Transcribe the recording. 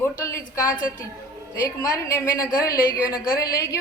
બોટલની જ કાચ હતી, તો એક મારીને એમ એના ઘરે લઈ ગયો, એના ઘરે લઈ ગયો.